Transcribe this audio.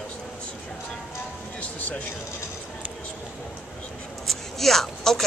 This is your team. Can you just assess your small forward position? Yeah, okay.